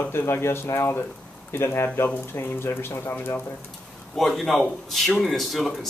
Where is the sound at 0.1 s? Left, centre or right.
Left.